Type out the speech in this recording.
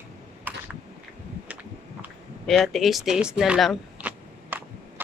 Kaya tiis-tiis na lang.